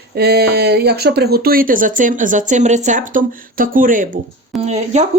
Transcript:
Якщо приготуєте за цим рецептом таку рибу. Дякую.